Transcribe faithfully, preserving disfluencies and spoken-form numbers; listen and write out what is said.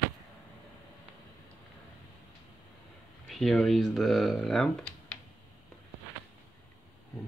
Here is the lamp.